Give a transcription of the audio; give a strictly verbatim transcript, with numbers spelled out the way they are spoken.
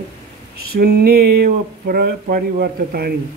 शून्ये एव पर परिवर्ततानि।